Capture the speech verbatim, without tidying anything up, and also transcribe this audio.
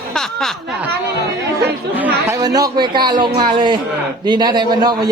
ไทยบ้านนอกไม่กล้าลงมาเลย ดีนะไทยบ้านนอกมา